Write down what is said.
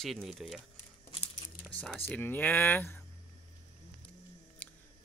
Gitu ya. Rasa asinnya.